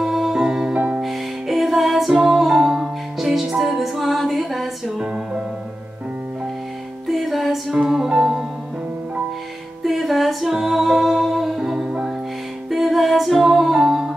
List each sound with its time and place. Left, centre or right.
0.0 s music: centre
0.5 s music: centre
0.7 s music: right
1.0 s music: centre
4.9 s music: centre
7.1 s music: centre
7.7 s music: centre
9.8 s music: centre